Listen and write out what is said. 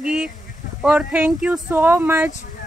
और thank you so much.